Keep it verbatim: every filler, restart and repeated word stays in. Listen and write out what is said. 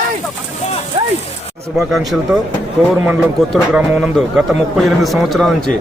శుభాకాంక్షలతో కోవూరు మండలం కొత్తూరు గ్రామం నందు గత ముప్పై ఎనిమిది సంవత్సరాల నుంచి.